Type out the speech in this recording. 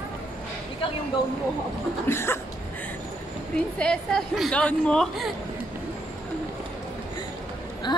Ikaw yung gown mo. Prinsesa, yung gown mo.